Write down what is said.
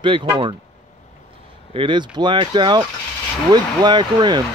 Bighorn. It is blacked out with black rims.